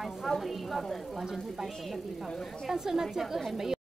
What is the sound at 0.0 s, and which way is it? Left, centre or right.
A woman's voice, centre.